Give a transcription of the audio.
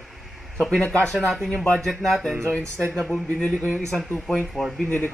So pinagkasya natin yung budget natin. So instead na binili ko yung isang 2.4, binili ko